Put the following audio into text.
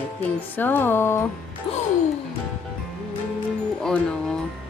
I think so. Ooh, oh no.